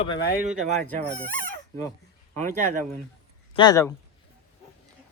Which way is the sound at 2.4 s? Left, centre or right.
Right.